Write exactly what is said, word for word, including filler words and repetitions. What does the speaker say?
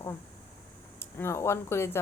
On করে।